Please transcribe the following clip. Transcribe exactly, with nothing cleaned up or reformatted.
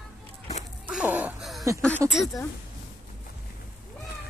Oh. Atladım.